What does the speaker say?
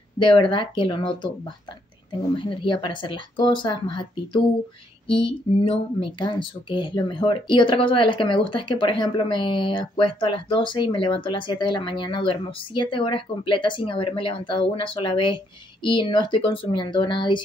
De verdad que lo noto bastante. Tengo más energía para hacer las cosas, más actitud y no me canso, que es lo mejor. Y otra cosa de las que me gusta es que, por ejemplo, me acuesto a las 12 y me levanto a las 7 de la mañana, duermo 7 horas completas sin haberme levantado una sola vez y no estoy consumiendo nada adicional.